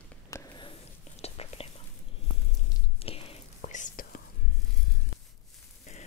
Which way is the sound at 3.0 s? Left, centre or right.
Left.